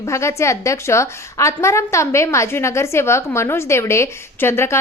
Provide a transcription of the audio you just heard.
विभागाचे अध्यक्ष आत्माराम तांबे, माजी नगरसेवक मनोज देवडे, चंद्रकांत.